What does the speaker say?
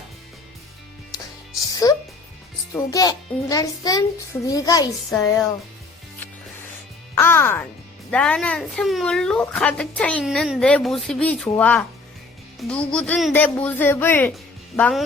숲 속에 옹달샘 두 개가 있어요. 아, 나는 샘물로 가득 차 있는 내 모습이 좋아. 누구든 내 모습을 망.